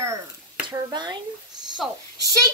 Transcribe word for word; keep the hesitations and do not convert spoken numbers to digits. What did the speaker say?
Turbine? Salt. Shake.